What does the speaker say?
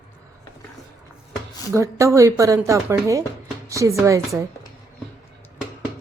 घट्ट होईपर्यंत आपण हे शिजवायचं आहे.